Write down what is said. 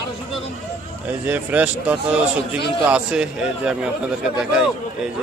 এই যে ফ্রেশ তরতাজা সবজি কিন্তু আছে, এই যে আমি আপনাদেরকে দেখাই, এই যে।